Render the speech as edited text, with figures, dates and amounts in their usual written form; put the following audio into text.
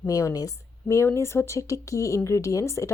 Mayonnaise. Mayonnaise হচ্ছে একটি কি ইনগ্রিডিয়েন্টস। এটা।